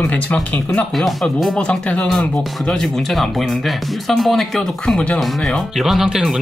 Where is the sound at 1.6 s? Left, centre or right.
Centre.